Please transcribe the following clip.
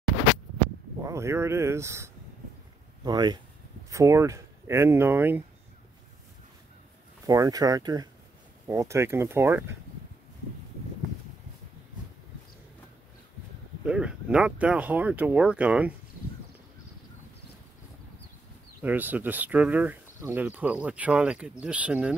Well, here it is. My Ford N9 farm tractor, all taken apart. They're not that hard to work on. There's the distributor. I'm going to put electronic ignition in.